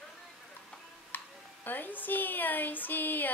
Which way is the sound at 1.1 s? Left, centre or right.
Left.